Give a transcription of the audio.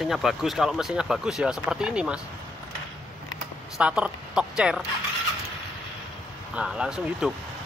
Mesinnya bagus, kalau mesinnya bagus ya seperti ini, Mas. Starter tokcer. Nah, langsung hidup.